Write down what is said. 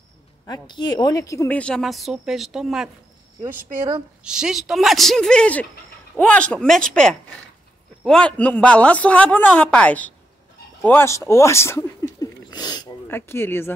Aqui, olha aqui como ele já amassou o pé de tomate. Eu esperando, cheio de tomatinho verde. Washington, mete o pé. Não balança o rabo não, rapaz. Washington, Washington. Aqui, Elisa.